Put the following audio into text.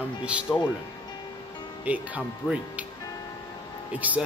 Be stolen, it can break, etc.